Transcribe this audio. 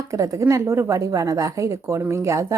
பார்க்குறதுக்கு நல்ல ஒரு வடிவானதாக இருக்கணும். இங்கே அதுதான்.